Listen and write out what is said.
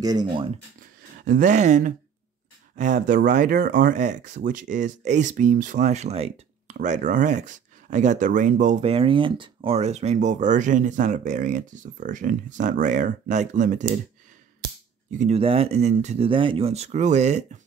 Getting one. And then I have the Rider RX, which is Acebeam's flashlight. Rider RX. I got the rainbow variant, or this rainbow version. It's not a variant, it's a version. It's not rare, not like limited. You can do that, and then to do that, you unscrew it.